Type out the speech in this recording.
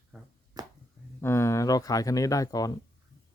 ครับ เราขายคันนี้ได้ก่อน